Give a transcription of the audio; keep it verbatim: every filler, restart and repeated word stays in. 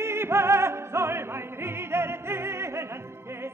Liebe soll mein Lieder tönen.